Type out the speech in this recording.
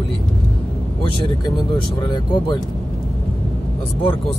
Очень рекомендую Chevrolet Cobalt. Сборка.